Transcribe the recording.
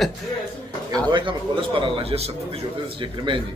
Εδώ είχαμε πολλές παραλλαγές σε αυτή τη γιορτή τη συγκεκριμένη.